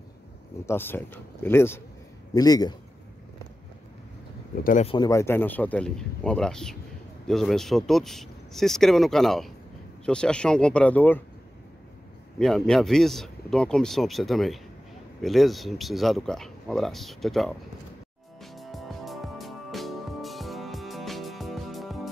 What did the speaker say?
Não tá certo, beleza? Me liga. Meu telefone vai estar aí na sua telinha. Um abraço. Deus abençoe a todos. Se inscreva no canal. Se você achar um comprador, me avisa, eu dou uma comissão pra você também. Beleza? Se não precisar do carro. Um abraço. Tchau, tchau.